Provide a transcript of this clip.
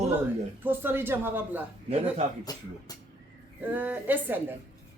Olalım gel. Postalayacağım Hava abla. Nerede takipçisi bu? Esen'den.